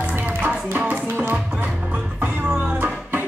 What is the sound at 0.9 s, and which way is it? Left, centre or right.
Music, right.